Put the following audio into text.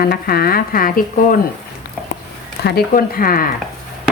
นะคะ ทาที่ก้น ทาที่ก้นถาด